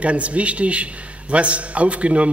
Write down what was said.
Ganz wichtig, was aufgenommen.